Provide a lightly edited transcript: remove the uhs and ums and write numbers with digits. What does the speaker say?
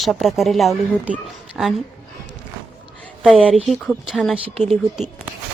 अशा प्रकारे लावली होती आणि तयारीही खूप छान अशी केली होती.